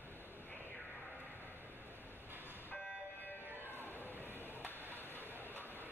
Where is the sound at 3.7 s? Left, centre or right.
Left.